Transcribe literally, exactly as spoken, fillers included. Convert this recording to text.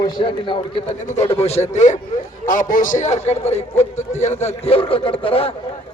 ಭವಿಷ್ಯ ನಿನ್ನ ಅವ್ರಿಗಿಂತ ನಿಂದು ದೊಡ್ಡ ಭವಿಷ್ಯ ಐತಿ. ಆ ಭವಿಷ್ಯ ಯಾರು ಕಟ್ತಾರ? ಈ ಗೊತ್ತು ಏನಂತ ದೇವ್ರುಗಳು ಕಟ್ತಾರ.